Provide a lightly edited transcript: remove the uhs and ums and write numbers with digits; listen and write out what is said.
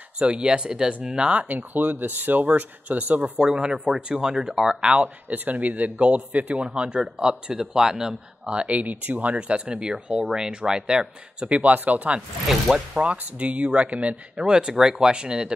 So yes, it does not include the silvers. So the silver 4100, 4200 are out. It's going to be the gold 5100 up to the platinum 8200. So that's going to be your whole range right there. So people ask all the time, hey, what procs do you recommend? And really, that's a great question, and it